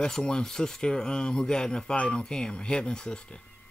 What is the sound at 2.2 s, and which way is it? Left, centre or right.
Speech, centre.